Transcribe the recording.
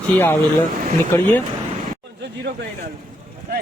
આવેલ નીકળીએ.